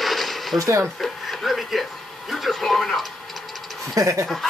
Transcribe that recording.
First down. Let me guess. You just warming up.